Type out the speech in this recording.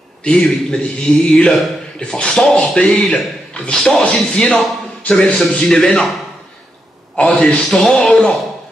Det er jo ikke med det hele. Det forstår det hele. Det forstår sine fjender, såvel som sine venner. Og det stråler.